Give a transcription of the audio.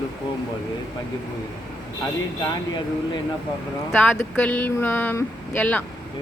போகும்போது பஞ்சபூதம் அதையும் தாண்டி அது உள்ள என்ன பார்க்குறோம்? தாதுக்கள் எல்லாம்.